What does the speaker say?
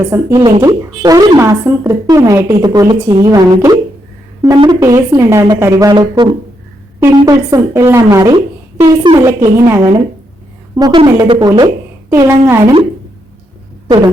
ദിവസം ഇല്ലെങ്കിൽ ഒരു മാസം കൃത്യമായിട്ട് ഇതുപോലെ ചെയ്യുവാണെങ്കിൽ നമ്മുടെ ഫേസിലുണ്ടാകുന്ന കരിവാളിപ്പും പിമ്പിൾസും എല്ലാം മാറി ഫേസ് നല്ല ക്ലീൻ ആകാനും മുഖം നല്ലതുപോലെ തിളങ്ങാനും തുടങ്ങും.